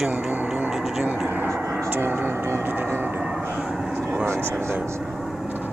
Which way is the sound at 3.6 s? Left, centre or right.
Centre.